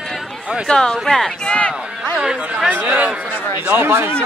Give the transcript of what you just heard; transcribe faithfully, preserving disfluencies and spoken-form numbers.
Go Reps. I always He's all by himself.